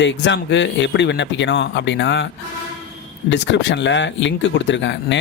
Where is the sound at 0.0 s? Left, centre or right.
Left.